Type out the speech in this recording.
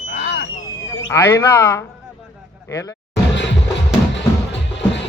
అయినా.